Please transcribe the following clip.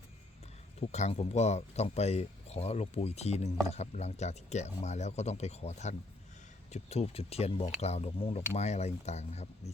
ทุกครั้งผมก็ต้องไปขอหลวงปู่อีกทีหนึ่งนะครับ หลังจากที่แกะออกมาแล้วก็ต้องไปขอท่าน จุดธูปจุดเทียนบอกกล่าวดอกมงดอกไม้อะไรต่างๆนะครับ